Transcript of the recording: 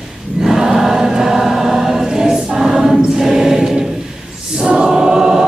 Nada te espante.